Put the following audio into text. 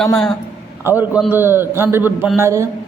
அவருக்கு வந்து கான்ட்ரிபியூட் பண்ணார்.